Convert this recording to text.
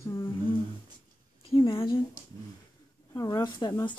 Mm-hmm. Can you imagine how rough that must